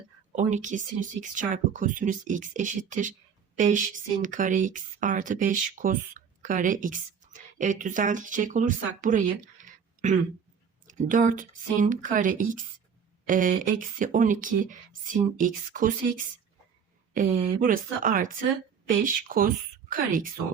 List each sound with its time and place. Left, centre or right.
0.3 s speech: right